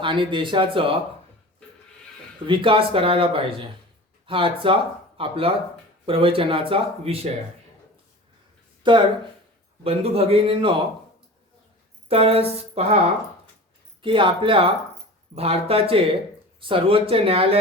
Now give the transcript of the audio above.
आणि देशाचा विकास करायला पाहिजे. हा आजचा आपला प्रवचनाचा विषय आहे. तर बंधू भगिनींनो, तर पहा की आपल्या भारताचे सर्वोच्च न्यायालय.